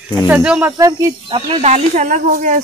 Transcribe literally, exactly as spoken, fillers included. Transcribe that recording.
अच्छा, जो मतलब कि अपने डाली से अलग हो गया।